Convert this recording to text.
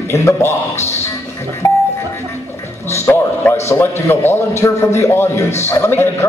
In the box. Start by selecting a volunteer from the audience. Let me get a